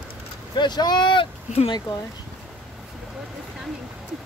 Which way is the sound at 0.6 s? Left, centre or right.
Left.